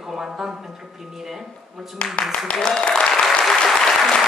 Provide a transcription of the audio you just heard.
Comandant pentru primire. Mulțumim din suflet.